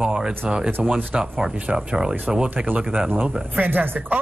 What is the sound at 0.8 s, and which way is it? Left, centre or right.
A man's voice, right.